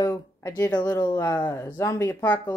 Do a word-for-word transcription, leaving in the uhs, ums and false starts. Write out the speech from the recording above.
I did a little uh, zombie apocalypse.